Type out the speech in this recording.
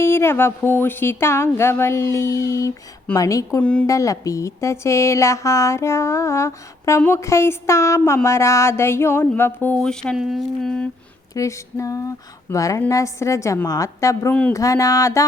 కైరవభూషితాంగవల్లీ మణికుండలపీతచేలహారా ప్రముఖైస్తామరాదయోన్వభూషణ్. Krishna వరణస్రజమాత్తభృంగనాద.